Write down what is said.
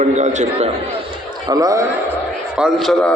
చెప్పారు. అలా.